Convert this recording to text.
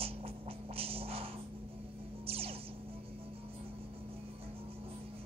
(no speech)